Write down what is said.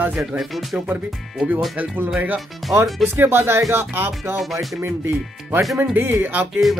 या dry fruit के ऊपर भी, वो भी बहुत हेल्पफुल रहेगा। और उसके बाद आएगा आपका vitamin D. Vitamin D आपकी